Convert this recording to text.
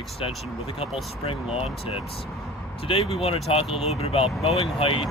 Extension with a couple spring lawn tips. Today we want to talk a little bit about mowing height.